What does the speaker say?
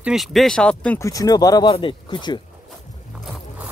75 аттын күчүнө барабар дейт күчү.